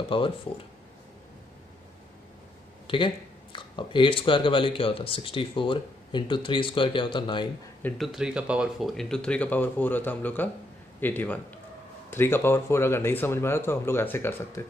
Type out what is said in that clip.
Power 4, ठीक है। अब 8 स्क्वायर का वैल्यू क्या होता है 64 इंटू 3 स्क्वायर क्या होता है 9 इंटू 3 का पावर 4 इंटू 3 का पावर 4 होता है हम लोग का 81। 3 का पावर 4 अगर नहीं समझ में आ रहा तो हम लोग ऐसे कर सकते हैं।